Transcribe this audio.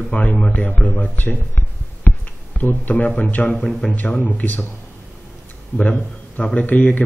પાણી માટે આપણે વાત છે, તો તમે આ 55.55 મૂકી શકો, બરાબર? તો આપણે કહીએ કે